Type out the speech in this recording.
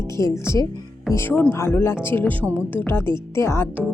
খেলছে। ভীষণ ভালো লাগছিল সমুদ্রটা দেখতে। আর দূর।